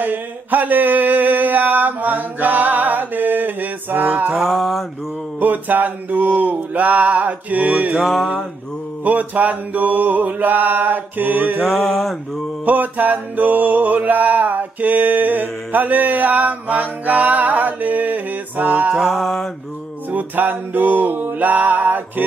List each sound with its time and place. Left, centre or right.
0.0 s a sound: right
4.4 s a sound: centre
5.4 s mantra: right
9.0 s mantra: right
12.0 s mantra: centre
12.6 s mantra: right
18.9 s mantra: centre
20.1 s mantra: right